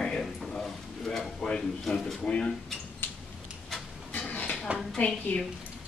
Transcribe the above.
Do you have a question, Senator Quinn? Thank you.